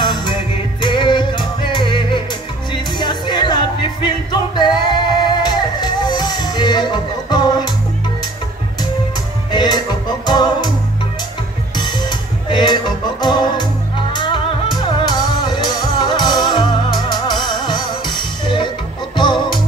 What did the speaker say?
Mwen rete kanpe jiskaske lapli fin tonbe. Eh oh oh oh. Eh oh oh oh. Eh oh oh oh. Eh oh oh.